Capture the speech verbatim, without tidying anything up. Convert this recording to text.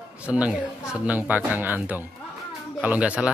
Seneng ya, seneng pakang andong. Kalau nggak salah.